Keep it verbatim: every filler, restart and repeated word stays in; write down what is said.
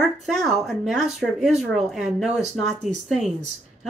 Art thou a master of Israel, and knowest not these things?